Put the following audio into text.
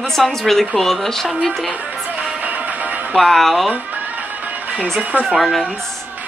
The song's really cool, the Shall We Dance? Wow. Kings of Performance.